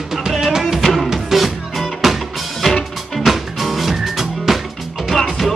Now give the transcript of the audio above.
I'm very superstitious. I watch your